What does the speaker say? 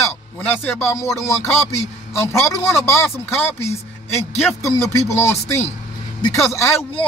Now, when I say buy more than one copy, I'm probably going to buy some copies and gift them to people on Steam, because I want